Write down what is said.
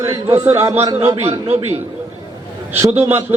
বছর আমার নবী শুধুমাত্র।